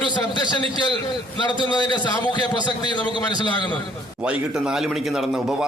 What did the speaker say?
ഒരു ശ്രദ്ധ ക്ഷണിക്കൽ നടത്തുന്നതിന്റെ സാമൂഹ്യ പ്രസക്തി നമുക്ക് മനസ്സിലാകുന്നത്. വൈകിട്ട് 4 മണിക്ക് നടന്ന ഉപവാസ.